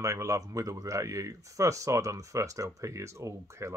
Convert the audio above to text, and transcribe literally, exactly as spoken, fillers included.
Name of Love and With or Without You. First side on the first L P is all killer.